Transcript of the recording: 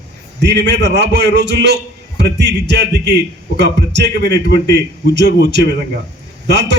దీని మీద రాబోయే రోజుల్లో ప్రతి విద్యార్థికి ఒక ప్రత్యేకమైనటువంటి ఉద్యోగం వచ్చే విధంగా, దాంతో.